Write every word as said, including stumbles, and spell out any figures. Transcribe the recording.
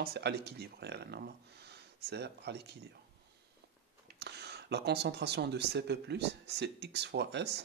C'est à l'équilibre, c'est à l'équilibre. La concentration de C P plus, c'est X fois S.